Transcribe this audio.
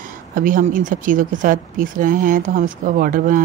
अभी हम इन सब चीज़ों के साथ पीस रहे हैं, तो हम इसका पाउडर बना।